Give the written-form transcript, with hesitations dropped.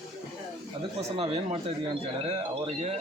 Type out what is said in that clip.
ಅದಕ್ಕೋಸ್ಕರ ನಾವೇನು ಮಾಡ್ತಾಯಿದ್ದೀವಿ ಅಂತ ಹೇಳಿದ್ರೆ ಅವರಿಗೆ.